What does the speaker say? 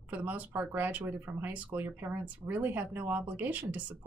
for the most part, graduated from high school, your parents really have no obligation to support.